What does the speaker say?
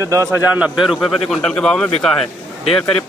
10,090 रुपये प्रति क्विंटल के भाव में बिका है। ढेर करीब।